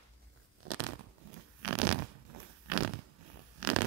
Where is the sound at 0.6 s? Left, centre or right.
Right.